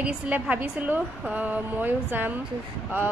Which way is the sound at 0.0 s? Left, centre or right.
Centre.